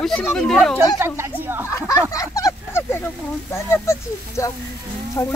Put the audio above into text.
오신 분들이 엄청. 내가 못 살겠다 진짜.